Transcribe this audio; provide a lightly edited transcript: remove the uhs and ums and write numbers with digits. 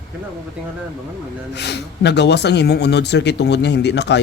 Kana akong katingalahan ba ngano may nana no? Nagawas ang imong unod, sir, kay tungod nga hindi na kaya.